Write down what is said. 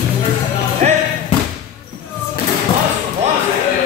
Hey!